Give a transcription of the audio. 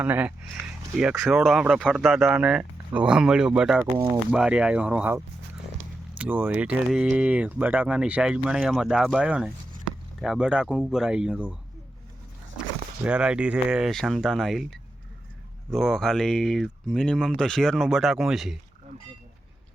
અને એક છેડો આપણે ફરતા હતા અને જોવા મળ્યું બટાકું બારે આવ્યો હરો હાવ. જો હેઠેથી બટાકાની સાઈઝ બની, એમાં દાબ આવ્યો ને તે આ બટાકું ઉપર આવી ગયું. તો વેરાયટી છે સંતાના હિલ. તો ખાલી મિનિમમ તો શેરનું બટાકું છે.